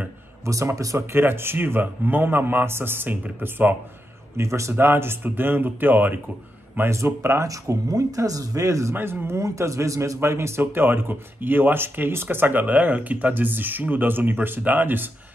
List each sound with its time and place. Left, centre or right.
0.5 s speech: right
1.1 s a man's voice: right
4.4 s speech: right
4.7 s a man's voice: right
7.1 s speech: right
8.2 s speech: right
8.9 s a man's voice: right
9.4 s a man's voice: right